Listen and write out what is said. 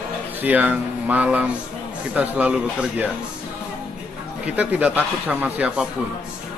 Siang, malam, kita selalu bekerja. Kita tidak takut sama siapapun.